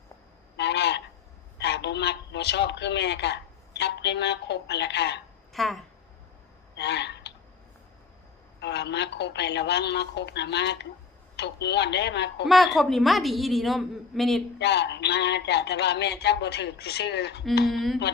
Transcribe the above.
จ้า ถ้าบ่มักบ่ชอบคือแม่ก็จับได้มาครบหั่นล่ะค่ะ ค่ะ จ้า เพราะว่ามาครบให้ระวัง มาครบนะ มาทุกงวดเด้ มาครบ มาครบนี่มาดีอีหลีเนาะแม่นิด จ้า มาจ้า แต่ว่าแม่จับบ่ถืกซื่อๆ งวด